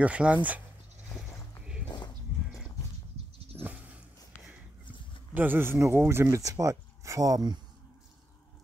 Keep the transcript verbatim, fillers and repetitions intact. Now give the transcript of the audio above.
Gepflanzt. Das ist eine Rose mit zwei Farben.